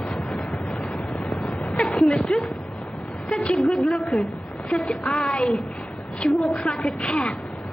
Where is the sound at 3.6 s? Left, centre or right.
Centre.